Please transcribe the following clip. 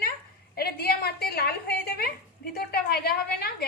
না, এটা দিয়ে মারতে লাল হয়ে যাবে, ভিতরটা ভাজা হবে না।